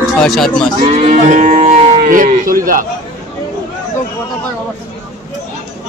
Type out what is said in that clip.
6-7 মাস। চলে যা।